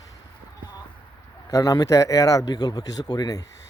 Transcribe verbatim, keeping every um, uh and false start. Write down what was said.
কারণ আমি তো এর আর বিকল্প কিছু করি নাই।